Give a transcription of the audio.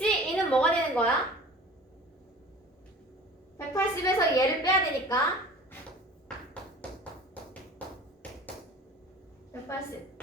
CE는 뭐가 되는 거야? 180에서 얘를 빼야 되니까 180.